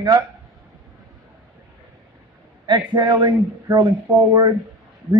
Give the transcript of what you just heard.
Up. Exhaling, curling forward.